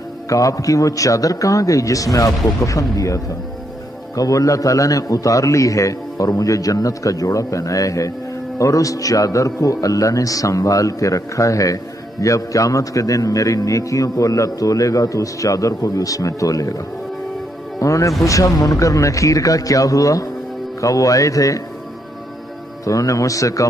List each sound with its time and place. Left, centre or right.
0.3 s a man's voice: left
22.8 s a man's voice: left